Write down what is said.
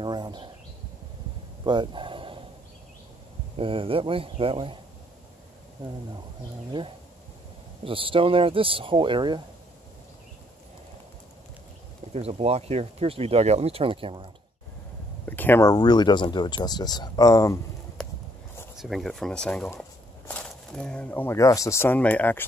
Around. But that way, that way. No, there. There's a stone there. This whole area. Like there's a block here. Appears to be dug out. Let me turn the camera around. The camera really doesn't do it justice. Let's see if I can get it from this angle. And oh my gosh, the sun may actually